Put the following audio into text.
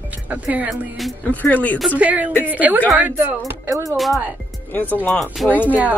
Apparently. Apparently. It was hard though. It was a lot. It was a lot. It worked me out.